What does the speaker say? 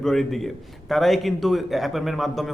ফেব্রুয়ারির দিকে। তারাই কিন্তু অ্যাপয়েন্টমেন্টের মাধ্যমে।